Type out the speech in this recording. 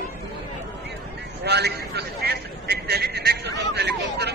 Ο αλυσιπτωτιστής εκτελεί την έξοδο από το ελικόπτερο.